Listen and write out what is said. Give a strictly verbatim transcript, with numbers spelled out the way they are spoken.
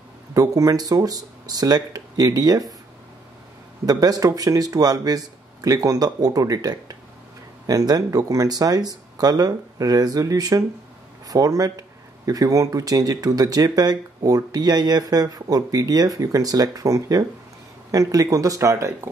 Document source, select A D F. The best option is to always click on the auto detect, and then document size, color, resolution, format. If you want to change it to the JPEG or T I F F or P D F, you can select from here and click on the start icon.